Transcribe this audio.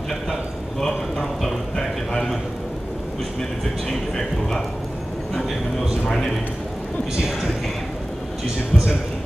लगता गौर करता हूँ तब लगता है कि गालिबन कुछ मैन्युफैक्चरिंग डिफेक्ट होगा, क्योंकि मैंने उस ज़माने में इसी तरह की चीज़ें पसंद की।